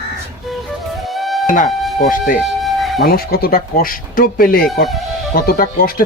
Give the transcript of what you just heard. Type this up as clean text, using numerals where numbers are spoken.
না কষ্টে মানুষ কতটা কষ্ট পেলে, কতটা কষ্টে।